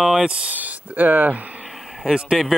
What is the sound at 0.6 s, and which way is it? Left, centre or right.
Speech, right.